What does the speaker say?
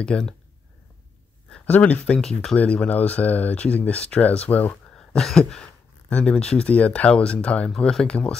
Again. I wasn't really thinking clearly when I was choosing this strat as well. I didn't even choose the towers in time. We were thinking, what